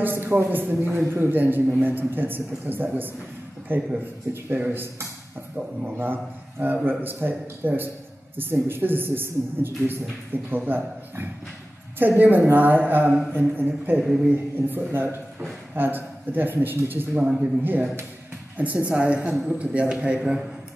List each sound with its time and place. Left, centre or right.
0.0 s a sound: right
0.5 s a man's voice: right
5.6 s a woman's voice: centre
5.9 s a man's voice: right
12.2 s a man's voice: right
14.0 s speech: centre
14.3 s a man's voice: right
17.2 s a woman's voice: right
18.6 s a woman's voice: right